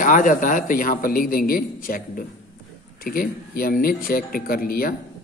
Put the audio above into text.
आ जाता है तो यहाँ पर लिख देंगे चेक्ड, ठीक है, ये हमने चेक्ड कर लिया।